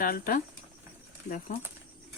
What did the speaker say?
ডালটা দেখো।